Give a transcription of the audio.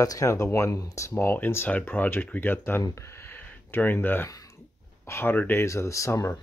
That's kind of the one small inside project we got done during the hotter days of the summer.